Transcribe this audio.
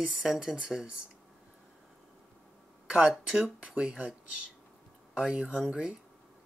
Sentences. Katupwihvc? Are you hungry?